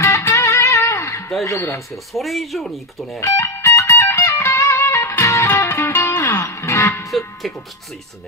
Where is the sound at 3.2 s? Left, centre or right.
Left.